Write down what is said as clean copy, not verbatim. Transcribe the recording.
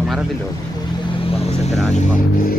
Maravilhoso quando você traz de copo.